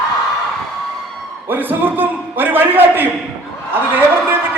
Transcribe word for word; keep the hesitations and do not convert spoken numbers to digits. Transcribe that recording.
ഒരു സുഹൃത്തും ഒരു വഴികാട്ടിയും. അത് ലേബർ.